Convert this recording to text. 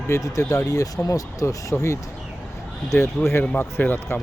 বেদিতে দাঁড়িয়ে সমস্ত শহীদদের রুহের মাগফিরাত কামনা।